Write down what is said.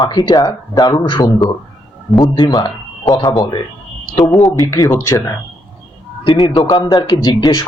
পাখিটা দারুণ সুন্দর, বুদ্ধিমান, কথা বলে, তবুও বিক্রি হচ্ছে না। তিনি দোকানদারকে জিজ্ঞেস।